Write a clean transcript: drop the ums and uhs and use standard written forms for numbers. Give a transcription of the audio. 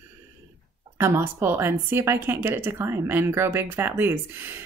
A moss pole and see if I can't get it to climb and grow big fat leaves.